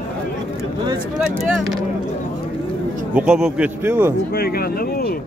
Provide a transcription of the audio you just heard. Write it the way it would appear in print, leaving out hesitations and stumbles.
Nechi pul aka? Buqa bo'lib ketibdi bu. Buqa ekanda bu.